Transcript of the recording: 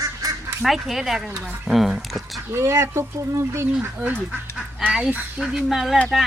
ভাই খেয়ে দেখ একবার। করছি। এ এত কোনোদিন ওই আইসক্রিম আলাদা।